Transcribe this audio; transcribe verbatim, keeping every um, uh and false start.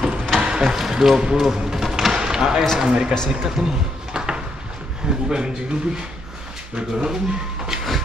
F dua puluh A S Amerika Serikat ini. Gue pengen kencing dulu, gara-gara ini.